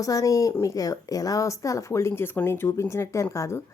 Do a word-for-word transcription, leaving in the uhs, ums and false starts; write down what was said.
మీకు ఎలా వస్తే అలా ఫోల్డింగ్ చేసుకోండి, నేను చూపించినట్టే అని కాదు.